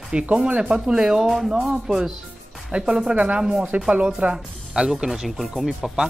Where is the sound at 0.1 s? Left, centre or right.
Right.